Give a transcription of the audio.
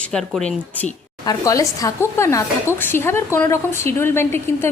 পরিষ্কার করে নিচ্ছি। আর কলেজ থাকুক বা না থাকুক, শিহাবের কোনো রকম শিডিউল মেনটেন কিন্তু।